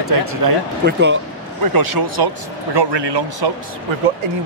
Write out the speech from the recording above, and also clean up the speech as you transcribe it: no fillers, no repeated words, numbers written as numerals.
Day to day. We've got short socks, we've got really long socks, we've got any.